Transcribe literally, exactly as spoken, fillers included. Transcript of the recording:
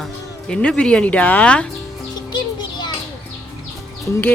என்ன பிரியாணிடா? சிக்கன் பிரியாணி. இங்கே.